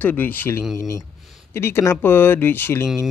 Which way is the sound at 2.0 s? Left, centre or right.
Left.